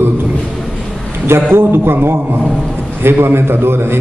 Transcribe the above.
De acordo com a norma regulamentadora.